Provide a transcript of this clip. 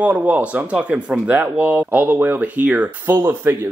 Wall to wall. So I'm talking from that wall all the way over here, full of figures.